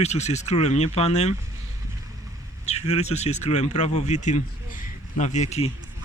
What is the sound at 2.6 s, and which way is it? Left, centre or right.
Speech, centre.